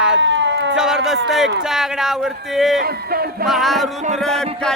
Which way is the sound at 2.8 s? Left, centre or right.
Right.